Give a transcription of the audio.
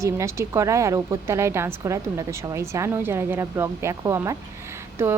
Gymnastic করায় আর ওপরতলায় dance করায়, তোমরা তো সবাই জানো যারা যারা ব্লগ দেখো আমার। তো।